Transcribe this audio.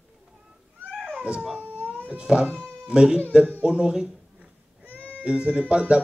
N'est-ce pas? Cette femme mérite d'être honorée. Et ce n'est pas